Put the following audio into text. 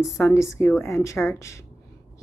Sunday school and church.